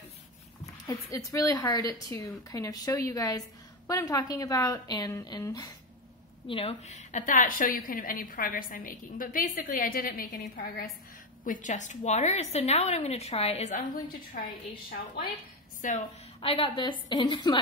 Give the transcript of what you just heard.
It's really hard to kind of show you guys what I'm talking about and you know, at that, show you kind of any progress I'm making. But basically, I didn't make any progress with just water. So now what I'm going to try is I'm going to try a shout wipe. So I got this in my